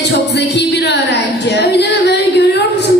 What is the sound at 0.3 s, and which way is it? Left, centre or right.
Music, left.